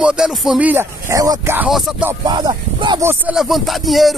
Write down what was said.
Modelo família, é uma carroça topada para você levantar dinheiro.